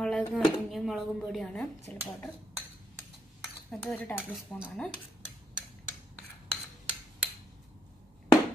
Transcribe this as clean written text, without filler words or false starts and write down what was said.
മുളകും പൊടിയാണ്, chilli powder. അത് 1 ടേബിൾ സ്പൂണാണ്.